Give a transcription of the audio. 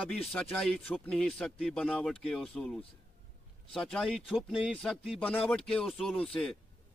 कभी सच्चाई छुप नहीं सकती बनावट के उसूलों से, सच्चाई छुप नहीं सकती बनावट के उसूलों से।